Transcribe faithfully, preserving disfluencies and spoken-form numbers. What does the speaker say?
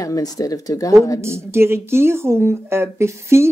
Instead of to God. Und die Regierung äh, befiehlt